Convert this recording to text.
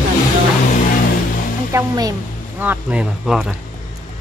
Ăn trong mềm, ngọt. Mềm à, ngọt à?